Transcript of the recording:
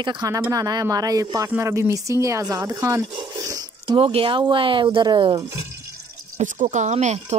का खाना बनाना है। हमारा एक पार्टनर अभी मिसिंग है, आज़ाद खान, वो गया हुआ है उधर, उसको काम है।